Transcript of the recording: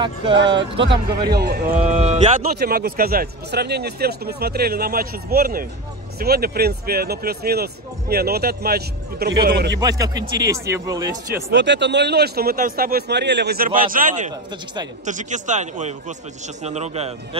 Как, кто там говорил? Я одно тебе могу сказать. По сравнению с тем, что мы смотрели на матче сборной, сегодня, в принципе, ну плюс-минус. Не, ну вот этот матч другой. Я думал, ебать, как интереснее было, если честно. Вот это 0-0, что мы там с тобой смотрели в Азербайджане. Вата, в Таджикистане. В Таджикистане. Ой, господи, сейчас меня наругают.